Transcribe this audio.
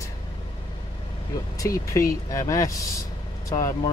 You've got TPMS, tire